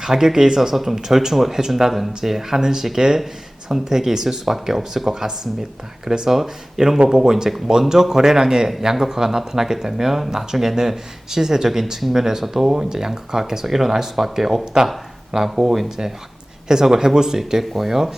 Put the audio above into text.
가격에 있어서 좀 절충을 해준다든지 하는 식의 선택이 있을 수밖에 없을 것 같습니다. 그래서 이런 거 보고 이제 먼저 거래량의 양극화가 나타나게 되면 나중에는 시세적인 측면에서도 이제 양극화가 계속 일어날 수밖에 없다라고 이제 해석을 해볼 수 있겠고요.